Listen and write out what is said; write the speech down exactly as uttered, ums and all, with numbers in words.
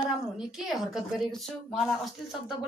नराम्रो हुने के हरकत गरेको छु? उहाँलाई अश्लील शब्द।